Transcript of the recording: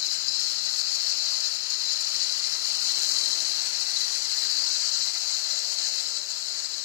(no speech)